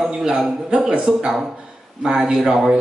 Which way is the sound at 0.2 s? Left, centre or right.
Centre.